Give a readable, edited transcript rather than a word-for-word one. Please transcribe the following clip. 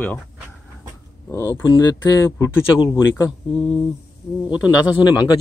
본네트의 볼트 자국을 보니까 어떤 나사선에 망가진.